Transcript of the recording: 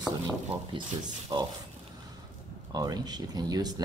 Only 4 pieces of orange. You can use